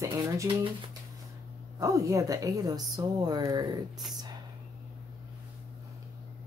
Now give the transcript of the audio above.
The energy. Oh yeah, the Eight of Swords.